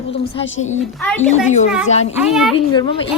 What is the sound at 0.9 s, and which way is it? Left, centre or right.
Speech, centre.